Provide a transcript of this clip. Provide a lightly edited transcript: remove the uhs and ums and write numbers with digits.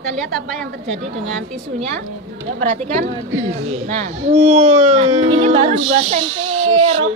Kita lihat apa yang terjadi dengan tisunya. Ya, perhatikan. Nah, ini baru 2 cm.